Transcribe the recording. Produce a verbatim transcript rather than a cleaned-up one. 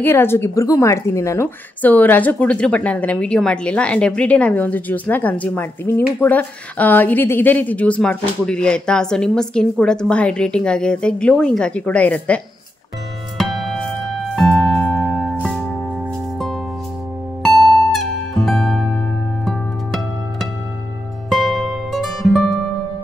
ರಾಜುಗೆ ಇಬ್ಬರಿಗೂ ಮಾಡ್ತೀನಿ ನಾನು. ಸೊ ರಾಜು ಕುಡಿದ್ರು, ಬಟ್ ನಾನು ಅದನ್ನು ವೀಡಿಯೋ ಮಾಡಲಿಲ್ಲ. And every day ನಾವು ಈ ಒಂದು ಜ್ಯೂಸ್ನ ಕನ್ಸ್ಯೂಮ್ ಮಾಡ್ತೀವಿ. ನೀವು ಕೂಡ ಈ ರೀತಿ ಇದೇ ರೀತಿ ಜ್ಯೂಸ್ ಮಾಡ್ಕೊಂಡು ಕುಡೀರಿ ಆಯಿತಾ. ಸೊ ನಿಮ್ಮ ಸ್ಕಿನ್ ಕೂಡ ತುಂಬ ಹೈಡ್ರೇಟಿಂಗ್ ಆಗಿರುತ್ತೆ, ಗ್ಲೋಯಿಂಗ್ ಆಗಿ ಕೂಡ ಇರುತ್ತೆ.